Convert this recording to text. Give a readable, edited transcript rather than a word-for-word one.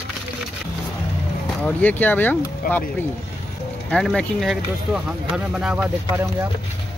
और ये क्या है भैया? पापड़ी, हैंड मेकिंग है दोस्तों, घर में बना हुआ देख पा रहे होंगे आप।